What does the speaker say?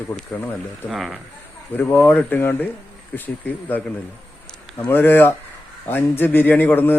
കൊടുക്കുകയാണ് നല്ലത്. ഒരുപാട് ഇട്ടുങ്ങാണ്ട് കൃഷിക്ക് ഇതാക്കണ്ടില്ല. നമ്മളൊരു 5 ബിരിയാണി കൊടുന്ന്.